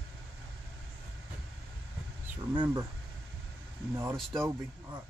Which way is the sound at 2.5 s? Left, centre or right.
Centre.